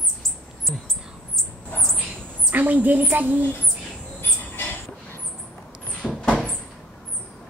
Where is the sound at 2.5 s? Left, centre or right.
Right.